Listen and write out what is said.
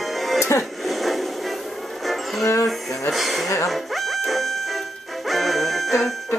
Oh, God damn.